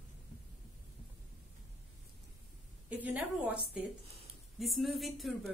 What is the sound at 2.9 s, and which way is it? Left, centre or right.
A woman's voice, centre.